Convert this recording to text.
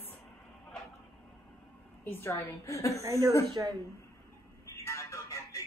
He's driving. I know he's driving.